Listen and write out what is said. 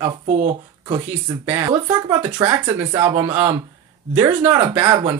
a full cohesive band. So let's talk about the tracks in this album. There's not a bad one.